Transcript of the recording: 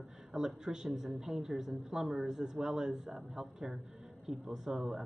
electricians and painters and plumbers, as well as healthcare people. So.